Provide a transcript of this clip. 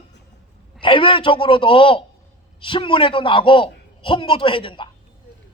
대외적으로도 신문에도 나고 홍보도 해야 된다.